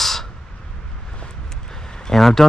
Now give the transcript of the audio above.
And I've done